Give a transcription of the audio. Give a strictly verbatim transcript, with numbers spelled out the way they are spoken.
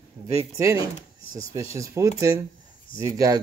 Victini, Suspicious Putin, Ziga.